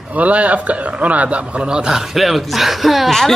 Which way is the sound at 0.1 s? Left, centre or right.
Right.